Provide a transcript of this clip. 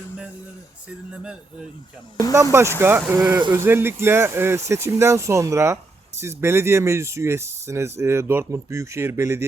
Serinleme imkanı oluyor. Bundan başka özellikle seçimden sonra siz belediye meclisi üyesisiniz, Dortmund Büyükşehir Belediye.